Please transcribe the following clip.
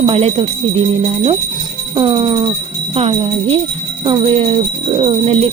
ಬಳೆ ತೊಡಿಸಿದ್ದೀನಿ ನಾನು. ಹಾಗಾಗಿ. ನಲ್ಲಿ.